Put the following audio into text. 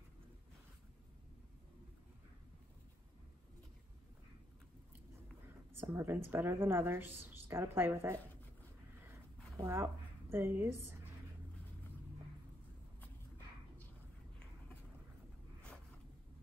Some ribbon's better than others. Just gotta play with it. Pull out these.